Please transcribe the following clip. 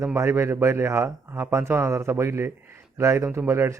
एकदम भारी बैल बैल आहे हा. हा 55,000चा बैल आहे. त्याला एकदम तुम्ही बैलगाडी.